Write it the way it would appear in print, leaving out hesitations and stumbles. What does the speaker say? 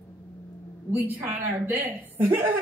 We tried our best.